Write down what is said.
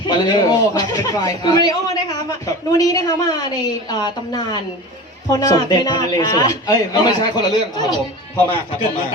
มาริโอครับเป็นไฟครับ คุณมาริโอนะคะมาวันนี้นะคะมาในตำนานพ่อนาค สมเด็จพระนเรศวรเอ้ย ไม่ใช่คนละเรื่องครับผมพ่อมากครับพ่อมาก